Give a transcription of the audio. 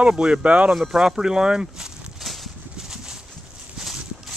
Probably about on the property line.